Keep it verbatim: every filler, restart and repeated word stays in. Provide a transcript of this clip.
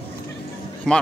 Хмар.